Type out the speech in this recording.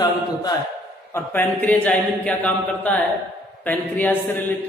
साबित होता है। और पैनक्रियाजाइमिन क्या काम करता है? पैनक्रियाज से रिलेटेड।